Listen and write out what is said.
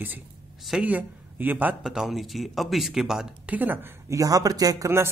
से, सही है, ये बात पता होनी चाहिए। अब इसके बाद ठीक है ना, यहां पर चेक करना।